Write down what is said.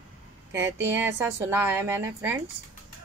कहते हैं, ऐसा सुना है मैंने फ्रेंड्स।